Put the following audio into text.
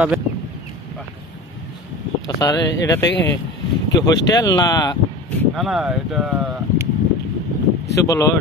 তো স্যার, এটাতে কি হোস্টেল না? না না, এটা কিছু বলো।